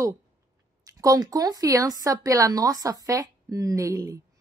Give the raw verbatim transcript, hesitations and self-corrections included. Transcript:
Com confiança pela nossa fé nele.